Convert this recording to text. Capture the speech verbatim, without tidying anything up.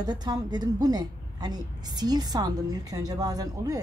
Tam dedim bu ne? Hani sil sandım ilk önce, bazen oluyor.